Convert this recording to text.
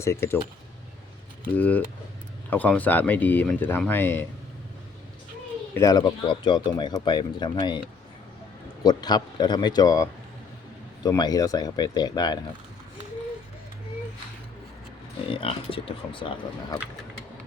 เศษกระจก หรือ ทำความสะอาดไม่ดี มันจะทำให้ เวลาเราประกอบจอตัวใหม่เข้าไป มันจะทำให้ กดทับแล้วทำให้จอ ตัวใหม่ที่เราใส่เข้าไปแตกได้นะครับ นี่อ่ะเช็ดทำความสะอาดก่อนนะครับ